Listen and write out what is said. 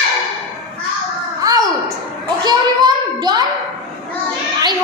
Out. Okay everyone, done. I.